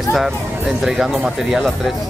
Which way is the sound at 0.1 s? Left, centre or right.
Centre.